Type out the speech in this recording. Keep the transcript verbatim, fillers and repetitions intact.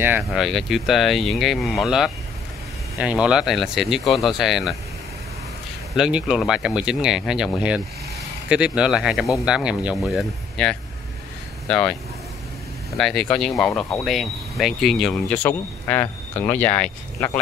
Nha. Rồi cái chữ T, những cái mẫu led nha, mẫu led này là xịn nhất của con xe nè, lớn nhất luôn là ba trăm mười chín ngàn ha, dòng mười hai inch. Kế tiếp nữa là hai trăm bốn mươi tám ngàn dòng mười inch nha. Rồi ở đây thì có những bộ đồ khẩu đen, đen chuyên dùng cho súng ha, cần nó dài lắc.